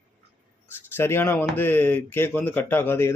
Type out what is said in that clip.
சரியான வந்து கேக் வந்து கட் ஆகாது.